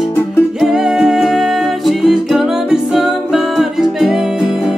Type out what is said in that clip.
Yeah, she's gonna be somebody's baby.